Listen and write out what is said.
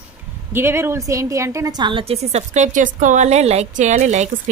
Give away rules ఏంటి అంటే నా ఛానల్ వచ్చేసి సబ్స్క్రైబ్ చేసుకోవాలి, లైక్ చేయాలి, లైక్.